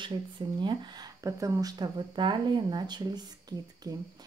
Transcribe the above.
Цене, потому что в Италии начались скидки.